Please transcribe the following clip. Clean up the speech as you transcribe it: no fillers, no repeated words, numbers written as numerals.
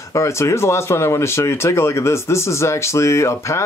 All right, so here's the last one I want to show you. Take a look at this. This is actually a